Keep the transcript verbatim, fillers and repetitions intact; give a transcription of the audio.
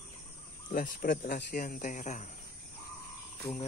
Laspret Lasianthera. Bunga.